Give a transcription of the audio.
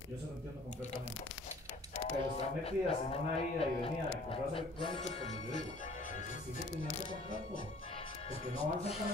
Yo eso lo entiendo completamente. Pero están metidas en una ida y venida de correos electrónicos cuando yo digo, pero sigue teniendo contrato, porque no avanzan con